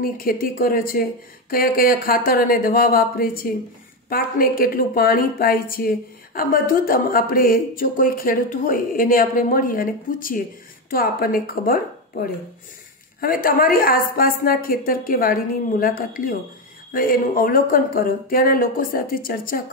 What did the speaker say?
ખેતી કરે છે, કયા કયા ખાતર અને દવા વાપરે છે, પાકને કેટલું પાણી પાય છે, આ બધું આપણે જો કોઈ ખેડૂત હોય એને આપણે મળીએ અને પૂછીએ તો આપણને ખબર પડે. હવે તમારી આસપાસના ખેતર કે વાડીની મુલાકાત લ્યો. હવે એનું અવલોકન કરો, ત્યાંના લોકો સાથે ચર્ચા.